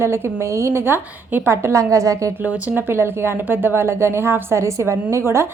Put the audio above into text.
పిల్లలకి మెయిన్గా ఈ పట్టు లంగా జాకెట్లు, చిన్న పిల్లలకి కానీ పెద్దవాళ్ళకి కానీ హాఫ్ సారీస్ ఇవన్నీ కూడా.